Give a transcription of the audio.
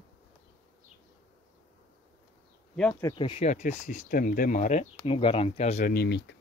Iată că și acest sistem de mare nu garantează nimic.